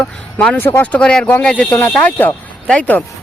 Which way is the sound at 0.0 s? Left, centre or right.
Centre.